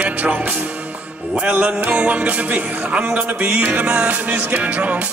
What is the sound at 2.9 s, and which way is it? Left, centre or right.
Speech, centre.